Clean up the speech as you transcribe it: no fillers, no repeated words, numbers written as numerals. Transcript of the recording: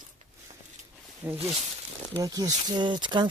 Jak jest tkanka.